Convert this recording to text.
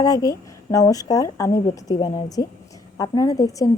তার আগেই নমস্কার, আমি ব্রততী ব্যানার্জি। আপনারা দেখছেন।